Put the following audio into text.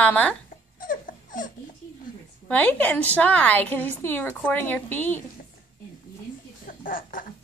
Mama? Why are you getting shy? Because you see me recording your feet?